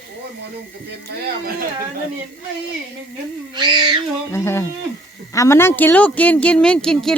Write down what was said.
โอ้ยหมอหนุ่มก็เป็นมาแล้ว อ่ะมานั่งกินลูกกินกินมิ้นกินกิน